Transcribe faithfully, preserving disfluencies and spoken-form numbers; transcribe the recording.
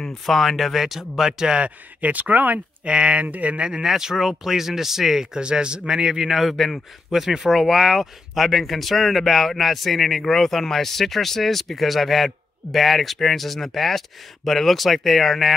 Fond of it, but uh, it's growing, and, and, and that's real pleasing to see, because as many of you know who've been with me for a while, I've been concerned about not seeing any growth on my citruses because I've had bad experiences in the past, but it looks like they are now.